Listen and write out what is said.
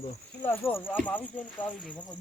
ખીલા જો આમ આવી જાય ને તો આવી જાય.